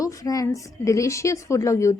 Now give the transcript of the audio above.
Friends, delicious food log YouTube.